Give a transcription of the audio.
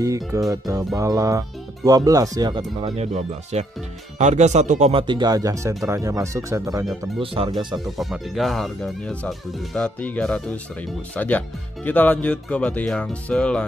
Ketebalan 12 ya, ketebalannya 12 ya. Harga 1,3 aja, senterannya masuk, senterannya tembus, harga 1,3, harganya 1.300.000 saja. Kita lanjut ke batu yang selanjutnya.